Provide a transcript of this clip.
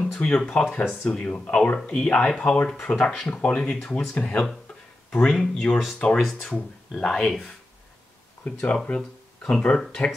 To your podcast studio. Our AI-powered production quality tools can help bring your stories to life. Click to upload. Convert text.